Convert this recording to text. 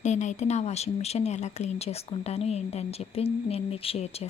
నేనైతే నా washing machine ఎలా క్లీన్ చేసుకుంటాను ఏంటని చెప్పి నేను మీకు షేర్ చేస్తాను.